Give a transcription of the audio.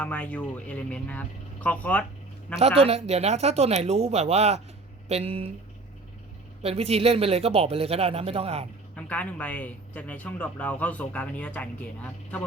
มายู element นะครับ call cost นำ ถ้าตัวไหนเดี๋ยวนะ ถ้าตัวไหนรู้แบบว่าเป็นวิธีเล่นไปเลยก็บอกไปเลยก็ได้นะ ไม่ต้องอ่าน นำการ์ดหนึ่งใบจากในช่อง drop เราเข้า soul การ์ดใบนี้แล้วจ่าย1 gauge นะครับถ้าบน